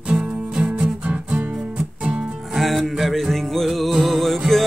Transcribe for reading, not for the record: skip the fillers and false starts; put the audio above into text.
And everything will work.